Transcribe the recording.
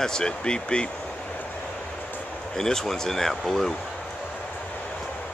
That's it. Beep, beep. And this one's in that blue.